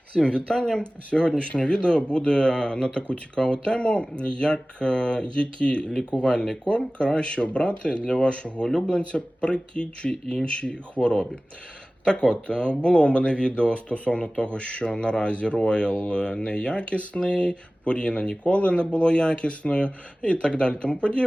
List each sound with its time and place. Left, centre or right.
0.1 s speech: left
6.1 s speech: centre
6.7 s speech: left
8.6 s speech: centre
9.0 s speech: left